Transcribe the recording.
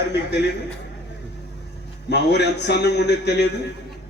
మీకు తెలియదు? మా ఊరు ఎంత సన్నంగా ఉండేది తెలియదు.